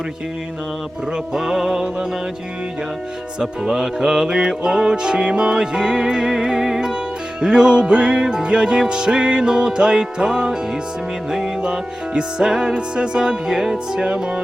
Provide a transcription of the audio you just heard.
Руїна, пропала надія, заплакали очі мої. Любив я дівчину, та й та і змінила, і серце заб'ється моє.